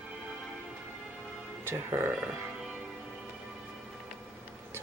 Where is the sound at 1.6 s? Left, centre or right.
Right.